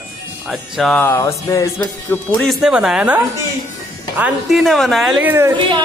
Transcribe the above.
अच्छा, इसमें पूरी इसने बनाया ना, आंटी ने बनाया, लेकिन।